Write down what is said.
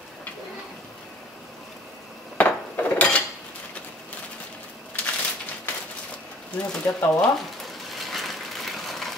No yog kuv cov taum os.